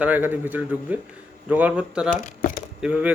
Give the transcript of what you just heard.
তারা এখানে ভিতরে ঢুকবে। ঢোকার পর তারা এভাবে।